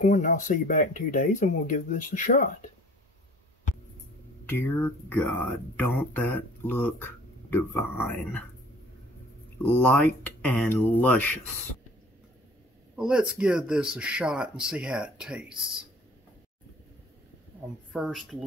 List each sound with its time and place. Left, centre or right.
0.0 s speech: left
4.5 s speech: centre
9.6 s speech: centre
12.9 s speech: centre
17.9 s speech: centre